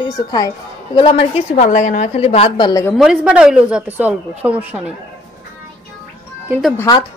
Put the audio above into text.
কিছু খায়, এগুলো আমার কিছু ভালো লাগে না, আমার খালি ভাত ভালো লাগে। মরিচ বাটা হইলেও যাতে চলবো, সমস্যা নেই, কিন্তু ভাত।